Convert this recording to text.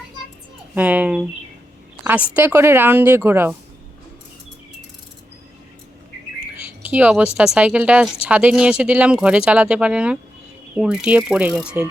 হ্যাঁ, আস্তে করে রাউন্ড দিয়ে ঘোরাও। কি অবস্থা, সাইকেলটা ছাদে নিয়ে এসে দিলাম, ঘরে চালাতে পারে না, উল্টিয়ে পড়ে গেছে।